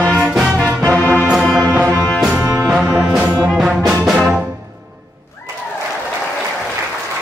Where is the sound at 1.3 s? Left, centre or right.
Centre.